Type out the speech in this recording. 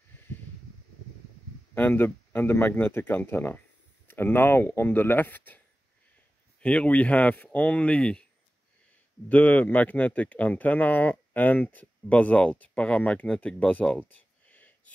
And the magnetic antenna. And now on the left, here we have only the magnetic antenna and basalt, paramagnetic basalt.